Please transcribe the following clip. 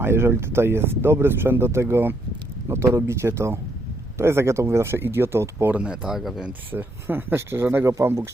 A jeżeli tutaj jest dobry sprzęt do tego, no to robicie to. To jest, jak ja to mówię zawsze, idiotoodporne, tak? A więc szczerzonego Pan Bóg.